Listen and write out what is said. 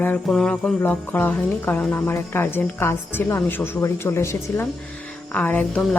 আর কোনো রকম ব্লগ করা হয়নি, কারণ আমার একটা আর্জেন্ট কাজ ছিল, আমি শ্বশুরবাড়ি চলে এসেছিলাম। আর একদম।